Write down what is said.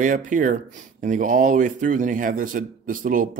Way up here, and they go all the way through. And then you have this little